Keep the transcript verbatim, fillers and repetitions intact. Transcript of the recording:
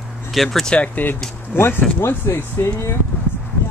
Get protected. Once, once they sting you.